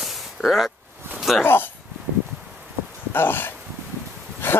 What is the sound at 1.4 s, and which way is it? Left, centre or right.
Speech, left.